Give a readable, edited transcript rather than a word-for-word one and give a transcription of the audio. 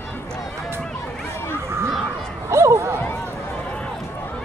Oh!